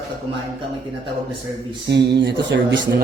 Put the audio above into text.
Pag kumain ka, may tinatawag na service. Ito service na lang.